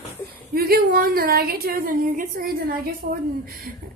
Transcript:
You get one, then I get two, then you get three, then I get four, then.